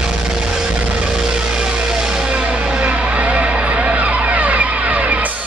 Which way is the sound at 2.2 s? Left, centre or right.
Right.